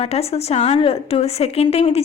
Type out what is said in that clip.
So చాలా second time ఇది.